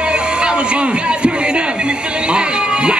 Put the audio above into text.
Turn it up.